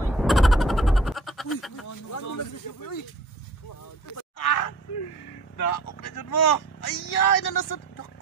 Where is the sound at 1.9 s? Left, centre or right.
Left.